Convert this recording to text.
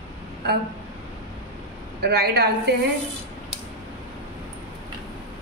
अब राई डालते हैं।